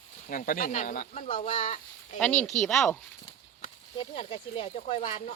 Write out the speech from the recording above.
งานปลานิ่นนะละ มันบอกว่า ปลานิ่นขีบเอ้า เฮ็ดเหือนก็สิแล้วจะค่อยหวานเนาะ